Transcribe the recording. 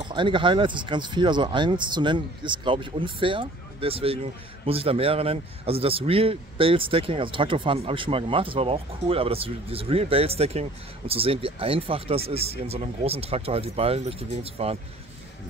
Auch einige Highlights, ist ganz viel, also eins zu nennen ist, glaube ich, unfair, deswegen muss ich da mehrere nennen. Also das Real Bale Stacking, also Traktorfahren habe ich schon mal gemacht, das war aber auch cool, aber dieses Real Bale Stacking und zu sehen, wie einfach das ist, in so einem großen Traktor halt die Ballen durch die Gegend zu fahren,